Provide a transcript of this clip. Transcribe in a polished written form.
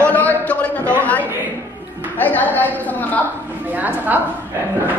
Color chocolate na to ay lalagay ito sa mga cup. Ayan, sa cup.